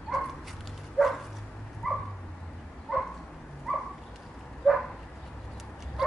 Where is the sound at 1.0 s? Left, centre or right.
Centre.